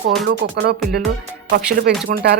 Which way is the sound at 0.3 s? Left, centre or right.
Right.